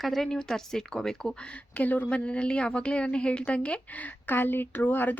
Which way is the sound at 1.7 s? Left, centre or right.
Left.